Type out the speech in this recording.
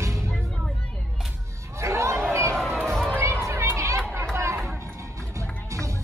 Littering everywhere.